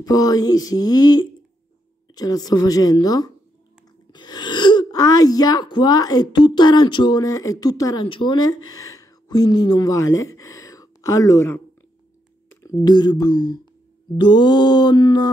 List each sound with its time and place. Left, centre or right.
0.0 s speech: centre
12.8 s speech: centre